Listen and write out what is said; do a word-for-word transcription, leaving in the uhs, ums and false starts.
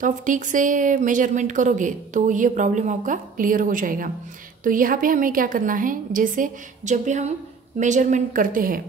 तो आप ठीक से मेजरमेंट करोगे तो ये प्रॉब्लम आपका क्लियर हो जाएगा। तो यहाँ पे हमें क्या करना है, जैसे जब भी हम मेजरमेंट करते हैं।